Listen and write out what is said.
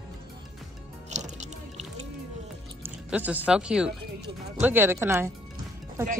This is so cute. Look at it, Kanai. So cute.